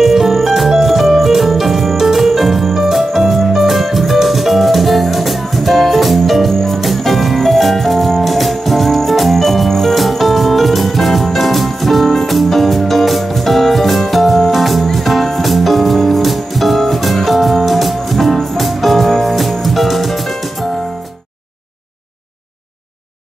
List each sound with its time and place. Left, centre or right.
0.0 s music: centre
2.0 s music: centre
2.2 s music: centre